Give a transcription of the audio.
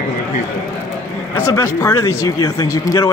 That's the best part of these Yu-Gi-Oh things. You can get away.